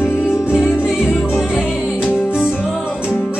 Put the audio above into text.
Give me away. So.